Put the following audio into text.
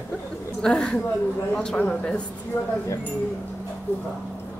I'll try my best. Yeah.